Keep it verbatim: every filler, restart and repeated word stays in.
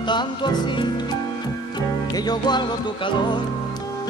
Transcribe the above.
Tanto así que yo guardo tu calor.